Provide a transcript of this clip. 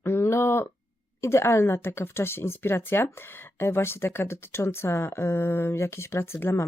No, idealna taka w czasie inspiracja, właśnie taka dotycząca jakiejś pracy dla mamy.